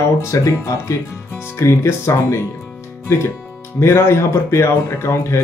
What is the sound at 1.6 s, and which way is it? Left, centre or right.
Speech, left.